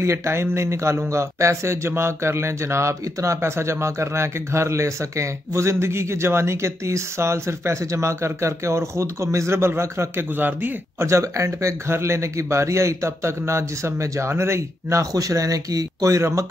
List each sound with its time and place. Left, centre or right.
0.0 s speech: right
10.3 s speech: right
11.0 s speech: right
15.0 s speech: right